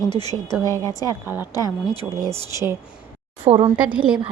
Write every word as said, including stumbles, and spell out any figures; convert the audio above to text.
কিন্তু সেদ্ধ হয়ে গেছে আর কালারটা এমনই চলে এসছে। ফোড়নটা ঢেলে।